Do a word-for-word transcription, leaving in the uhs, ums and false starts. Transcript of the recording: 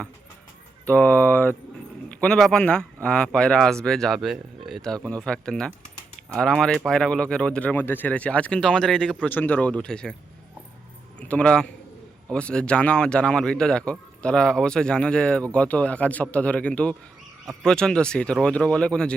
তো কোনো ব্যাপার না, পায়রা আসবে যাবে, এটা কোনো ফ্যাক্টর না। আর আমার এই পায়রাগুলোকে রোদ্রের মধ্যে ছেড়েছি। আজ কিন্তু আমাদের এইদিকে প্রচণ্ড রোদ উঠেছে। তোমরা অবশ্যই জানো, আমার যারা আমার ভিডিও দেখো তারা অবশ্যই জানো যে গত এক আধ সপ্তাহ ধরে কিন্তু প্রচণ্ড শীত, রৌদ্র বলে কোনো।